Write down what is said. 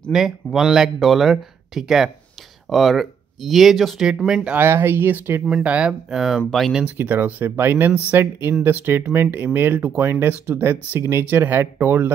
कितने? $1 लाख, ठीक है। और ये जो स्टेटमेंट आया है, ये स्टेटमेंट आया बाइनेंस की तरफ से। Binance said in the statement email to CoinDesk to that Signature had told the